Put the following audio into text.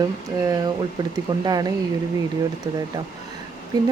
ഉൾപ്പെടുത്തിക്കൊണ്ടാണ് ഈ ഒരു വീഡിയോ എടുത്തത് കേട്ടോ. പിന്നെ.